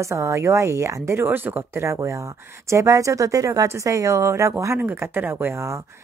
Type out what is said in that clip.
요 아이 안 데려올 수가 없더라고요. 제발 저도 데려가 주세요 라고 하는 것 같더라고요.